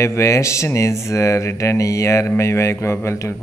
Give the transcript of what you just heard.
Version is written here, MIUI Global 12.